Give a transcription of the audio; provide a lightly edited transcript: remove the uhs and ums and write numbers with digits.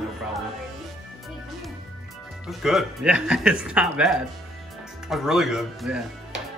No problem. That's good. Yeah, it's not bad. That's really good. Yeah.